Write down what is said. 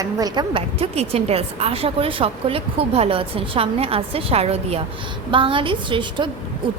Welcome back to Kitchen Tales. আশা করি সকলে খুব ভালো আছেন। সামনে আসছে শারদীয়া, বাঙালির শ্রেষ্ঠ।